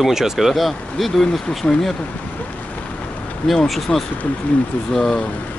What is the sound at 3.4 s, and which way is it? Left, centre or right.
Speech, centre.